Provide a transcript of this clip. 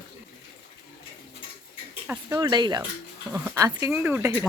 আজকে উঠাইলাম, আজকে কিন্তু উঠাইলাম।